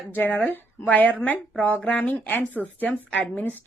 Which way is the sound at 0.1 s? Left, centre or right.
Left.